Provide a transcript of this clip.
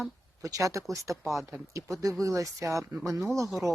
Початок листопада. І подивилася минулого року.